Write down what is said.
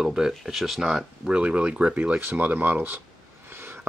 Little bit. It's just not really, really grippy like some other models.